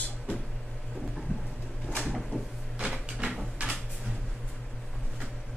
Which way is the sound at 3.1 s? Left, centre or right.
Centre.